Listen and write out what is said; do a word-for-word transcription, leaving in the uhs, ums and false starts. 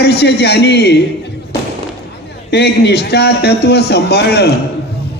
वर्ष ज्यांनी एक निष्ठा तत्व सांभाळलं.